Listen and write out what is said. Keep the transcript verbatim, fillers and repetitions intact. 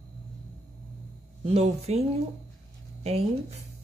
Novinho em